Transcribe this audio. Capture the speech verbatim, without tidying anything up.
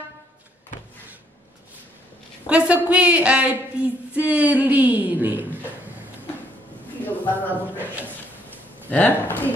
Questo qui è i pizzellini. Eh?